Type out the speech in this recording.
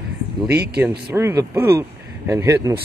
leaking through the boot and hitting